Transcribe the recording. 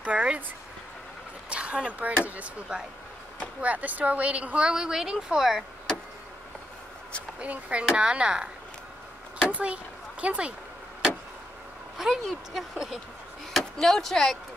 Birds? A ton of birds that just flew by. We're at the store waiting. Who are we waiting for? Waiting for Nana. Kinsley, Kinsley, what are you doing? No, Trek.